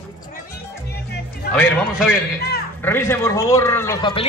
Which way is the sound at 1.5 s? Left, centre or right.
Centre.